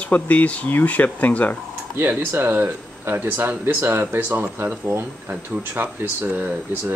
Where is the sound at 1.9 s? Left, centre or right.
Right.